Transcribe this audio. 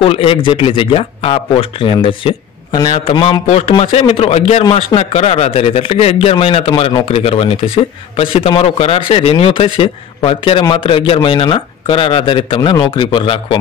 કુલ એક જેટલી જગ્યા આ પોસ્ટની અંદર છે. અને આ તમામ પોસ્ટમાં છે મિત્રો 11 માસના કરાર આધારિત, એટલે કે 11 મહિના તમારે નોકરી કરવાની થશે, પછી તમારો કરાર છે રિન્યુ થશે, પણ અત્યારે માત્ર 11 મહિનાના કરાર આધારિત તમને નોકરી પર રાખવામાં.